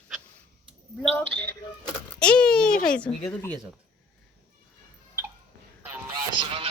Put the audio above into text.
Blog. এই পাইছো। Video তো ঠিক আছে।